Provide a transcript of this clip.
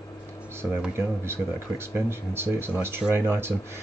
So there we go, I've just got that quick spin. You can see it's a nice terrain item.